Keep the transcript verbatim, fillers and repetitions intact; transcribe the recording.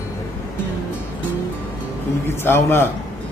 তুমি কি চাও না?